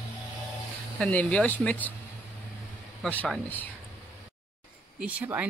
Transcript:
Dann nehmen wir euch mit. Wahrscheinlich. Ich habe einen.